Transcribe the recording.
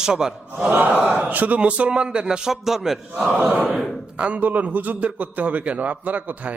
সবার, শুধু মুসলমানদের না, সব ধর্মের। আন্দোলন হুজুরদের করতে হবে কেন? আপনারা কোথায়?